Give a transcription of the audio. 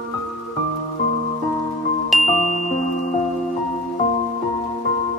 (no speech)